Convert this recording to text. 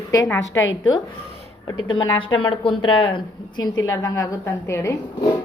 ಇಟ್ಟೆ, ನಾಷ್ಟ ಆಯಿತು. ಹೊಟ್ಟೆ ತುಂಬ ನಾಷ್ಟ ಮಾಡಿ ಕುಂತ್ರ ಚಿಂತಿಲ್ಲಾರ್ದಂಗೆ ಆಗುತ್ತೆ ಅಂತೇಳಿ.